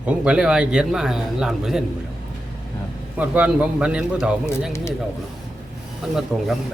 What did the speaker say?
ผมก็เลยว่าเกียรติมาล้านเปอร์เซ็นต์หมดแล้ว ครับ งวดก่อนผมพันเห็นผู้เฒ่ามันก็ยังมีเก่าเนาะมันมาตรงกับ